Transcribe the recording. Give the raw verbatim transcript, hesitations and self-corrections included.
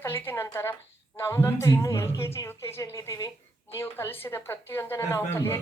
ಕಲಿತೀನಿ ಅಂತಾರ. ನಮ್ದಂತೂ ಇನ್ನು L K G, U K G ಅಲ್ಲಿ ಇದೀವಿ. ನೀವು ಕಲಿಸಿದ ಪ್ರತಿಯೊಂದನ್ನ ನಾವು ಕಲಿಯಕ್ಕೆ.